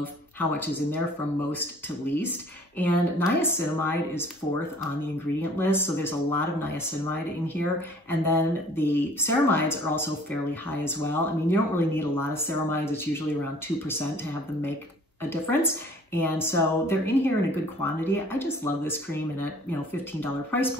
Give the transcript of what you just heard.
How much is in there from most to least. And niacinamide is fourth on the ingredient list. So there's a lot of niacinamide in here. And then the ceramides are also fairly high as well. I mean, you don't really need a lot of ceramides. It's usually around 2% to have them make a difference. And so they're in here in a good quantity. I just love this cream, and at, you know, $15 price point.